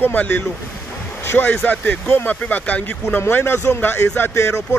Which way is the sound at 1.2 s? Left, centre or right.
Left.